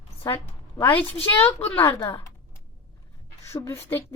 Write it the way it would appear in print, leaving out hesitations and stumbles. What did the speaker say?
Sen lan hiçbir şey yok bunlarda. Şu büftek.